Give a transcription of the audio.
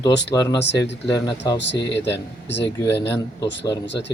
Dostlarına, sevdiklerine tavsiye eden, bize güvenen dostlarımıza.